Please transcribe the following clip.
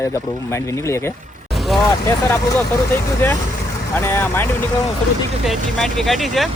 આપણું માંડવી નીકળી શકે. તો થ્રેસર આપણું તો શરૂ થઈ ગયું છે અને માંડવી નીકળવાનું શરૂ થઈ ગયું છે. એટલી માંડવી કાઢી છે.